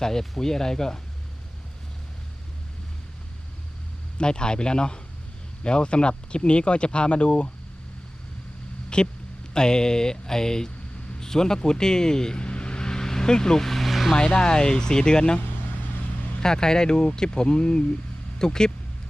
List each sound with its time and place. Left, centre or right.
0.0 s speech: centre
4.2 s speech: left
8.9 s speech: left
12.4 s vehicle: left; by 13.8 s centre
13.8 s vehicle: centre
14.2 s speech: left
16.4 s speech: left